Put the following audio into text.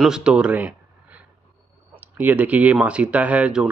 धनुष तोड़ रहे हैं। ये देखिए, ये माँ सीता है जो।